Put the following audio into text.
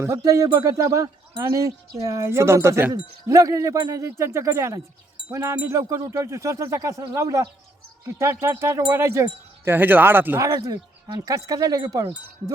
फक्त हे बघत बा आणि सुदाम तात्या. लग्नाचे पाण्याचे त्यांच्याकडे आणायचे, पण आम्ही लवकर उठायचो. स्वतःचा कचरा लावला की टाट टाट टाट वडायचं. त्या ह्याच्यात आडातलं. आडातलं आणि कचकचा लगे पडत.